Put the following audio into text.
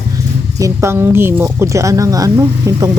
Ginpanghimo ko dya ana nga ano,